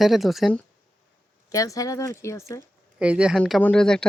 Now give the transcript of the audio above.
ছেড়ে দোছেন। কেন ছাইড়া দেওয়ার কি আছে? এই যে হ্যান কেমন রয়েছে একটা।